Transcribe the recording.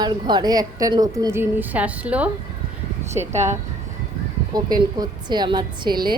আর ঘরে একটা নতুন জিনিস আসলো, সেটা ওপেন করছে আমার ছেলে।